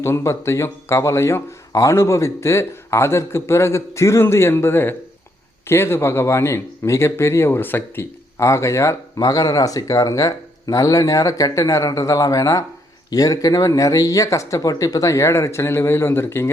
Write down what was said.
துன்பத்தையும் கவலையும் அனுபவித்து அதற்கு பிறகு திருந்து என்பது கேது பகவானின் மிகப்பெரிய ஒரு சக்தி. ஆகையால் மகர ராசிக்காரங்க நல்ல நேரம் கெட்ட நேரன்றதெல்லாம் வேணாம். ஏற்கனவே நிறைய கஷ்டப்பட்டு இப்போ தான் 7.5 சனியில் வெளியில் வந்திருக்கீங்க.